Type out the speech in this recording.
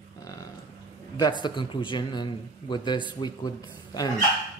That's the conclusion, and with this we could end.